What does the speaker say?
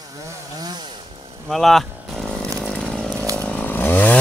Me ollaan.